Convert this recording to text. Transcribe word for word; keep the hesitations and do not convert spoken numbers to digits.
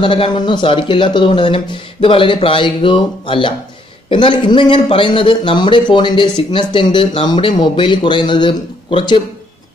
നടക്കാനൊന്നും സാധിക്കില്ലാത്തത് കൊണ്ട് തന്നെ ഇത് വളരെ പ്രായോഗികവും അല്ല. എന്നാൽ ഇന്ന് ഞാൻ പറയുന്നത് നമ്മുടെ ഫോണിന്റെ സിഗ്നൽ സ്ട്രെങ്ത് നമ്മുടെ മൊബൈലിൽ കുറയുന്നത് കുറച്ച്.